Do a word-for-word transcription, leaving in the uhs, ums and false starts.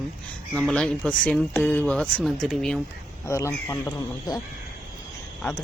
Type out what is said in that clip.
நம்மளாம் இப்போ சென்ட்டு, வாசனை திரவியம் அதெல்லாம் பண்ணுறோம்ல, அது.